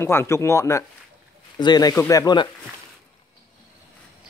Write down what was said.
Khoảng chục ngọn ạ. Rể này cực đẹp luôn ạ.